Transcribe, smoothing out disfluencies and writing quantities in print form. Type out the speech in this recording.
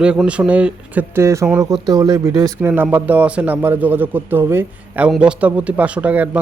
কন্ডিশনের ক্ষেত্রে সংগ্রহ করতে হলে ভিডিও স্ক্রিনে নাম্বার দেওয়া আছে, নাম্বারে যোগাযোগ করতে হবে এবং বস্তা প্রতি 500 টাকা অ্যাডভান্স।